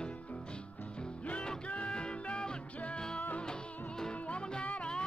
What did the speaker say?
You can never tell. Woman got.